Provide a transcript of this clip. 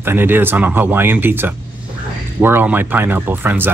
Than it is on a Hawaiian pizza. Where are all my pineapple friends at?